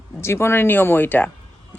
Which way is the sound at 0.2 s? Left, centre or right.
Left.